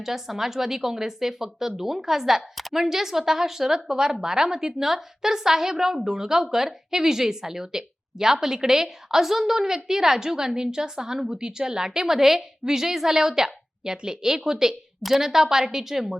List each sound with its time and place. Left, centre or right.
0.0 s a woman's voice: centre